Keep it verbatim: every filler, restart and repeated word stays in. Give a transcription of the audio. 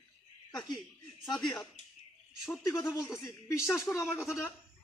কাকি, সাদিয়া, সত্যি কথা বলতেছি, বিশ্বাস করো আমার কথাটা।